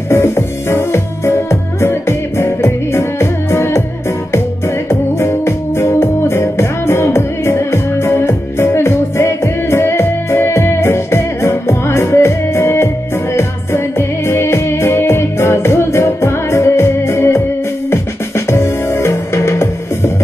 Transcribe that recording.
De bătrână, umblă cu de frama mână, nu se gândește la moarte, lasă necazul deoparte.